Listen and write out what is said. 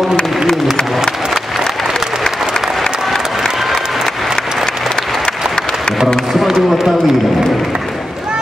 Niinisalo. Ja pronssipalkinnon voittaa Liidanen.